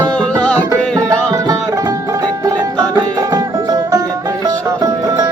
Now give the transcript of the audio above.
লাগে আমার, দেখলে তারে চোখে নেশা হয়।